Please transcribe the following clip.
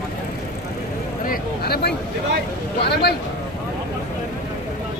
अरे अरे भाई, अरे भाई।